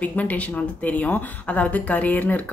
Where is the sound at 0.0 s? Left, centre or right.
Left.